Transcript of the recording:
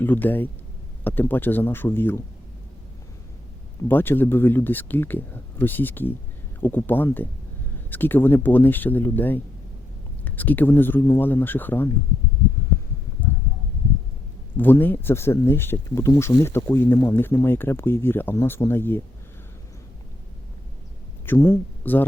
Людей, а тим паче за нашу віру. Бачили би ви, люди, скільки російські окупанти, скільки вони понищили людей, скільки вони зруйнували наших храмів. Вони це все нищать, бо тому що в них такої нема, в них немає крепкої віри, а в нас вона є. Чому зараз?